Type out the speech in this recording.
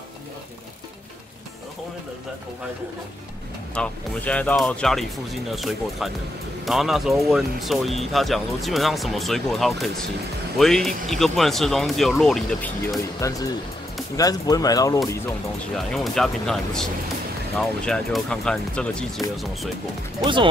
后面人在偷拍什么东西？好，我们现在到家里附近的水果摊了。然后那时候问兽医，他讲说基本上什么水果他都可以吃，唯一一个不能吃的东西只有酪梨的皮而已。但是应该是不会买到酪梨这种东西啊，因为我们家平常也不吃。然后我们现在就看看这个季节有什么水果。为什么？